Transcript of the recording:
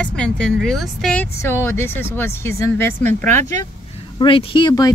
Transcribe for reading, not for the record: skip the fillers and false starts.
Investment in real estate. So this was his investment project right here by